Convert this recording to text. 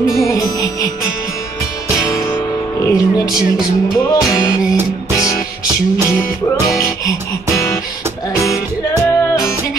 It only takes a moment to get broken, but love.